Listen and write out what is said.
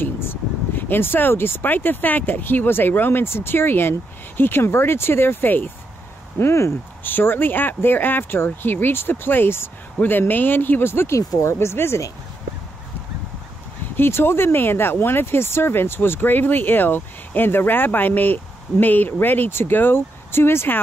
And so, despite the fact that he was a Roman centurion, he converted to their faith. Shortly thereafter, he reached the place where the man he was looking for was visiting. He told the man that one of his servants was gravely ill, and the rabbi made ready to go to his house.